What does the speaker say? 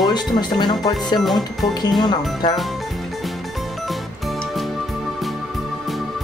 Gosto, mas também não pode ser muito pouquinho não, tá?